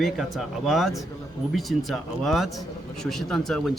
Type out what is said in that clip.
विवेकाचा आवाज, ओबीसींचा आवाज, शोषितांचा, वंचित.